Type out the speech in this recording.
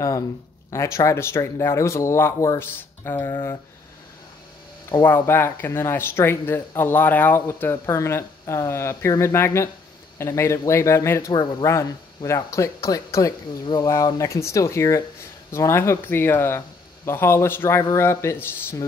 I tried to straighten it out. It was a lot worse a while back, and then I straightened it a lot out with the permanent pyramid magnet, and it made it way better, made it to where it would run without click, click, click. It was real loud, and I can still hear it. Because when I hook the Hollis driver up, it's smooth.